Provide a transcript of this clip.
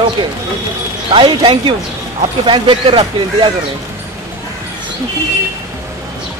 Okay ताई, thank you. आपके fans wait कर रहे हैं, आपके लिए इंतजार कर रहे हैं।